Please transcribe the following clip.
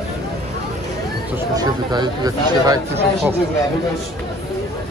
Coś mi się wydaje, tu jakiś rajd już.